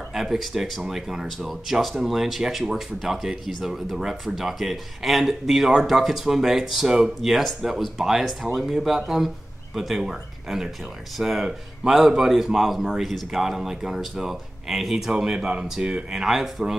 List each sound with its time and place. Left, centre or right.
0.1 s speech: centre